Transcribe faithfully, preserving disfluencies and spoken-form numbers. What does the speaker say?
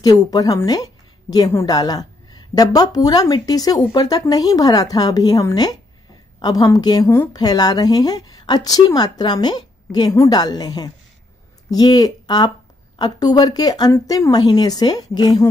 के ऊपर हमने गेहूं डाला। डब्बा पूरा मिट्टी से ऊपर तक नहीं भरा था अभी हमने। अब हम गेहूं फैला रहे हैं, अच्छी मात्रा में गेहूं डालने हैं। ये आप अक्टूबर के अंतिम महीने से गेहूं।